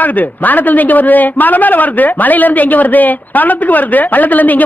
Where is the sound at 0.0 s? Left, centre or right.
Left.